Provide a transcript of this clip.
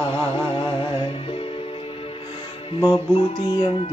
Mabuti ang